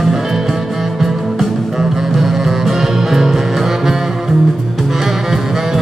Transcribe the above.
(no speech)